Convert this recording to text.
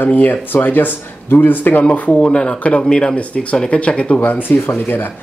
Yet. So I just do this thing on my phone and I could have made a mistake, so I can check it over and see if I get that.